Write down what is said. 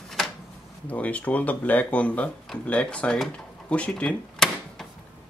Now install the black on the black side, push it in.